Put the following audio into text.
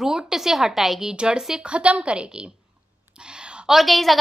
Root से हटाएगी, जड़ से ख़त्म करेगी। और गाइस अगर